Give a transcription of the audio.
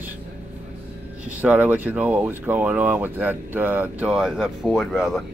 Just thought I'd let you know what was going on with that Dodge, that Ford rather.